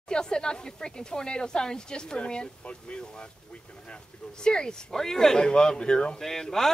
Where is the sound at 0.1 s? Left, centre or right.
Centre.